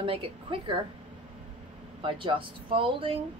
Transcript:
Make it quicker by just folding